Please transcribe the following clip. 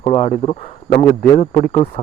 ಆಡಿದರು. ನಮಗೆ ದೇವದತ್ ಪಡಿಕ್ಕಲ್.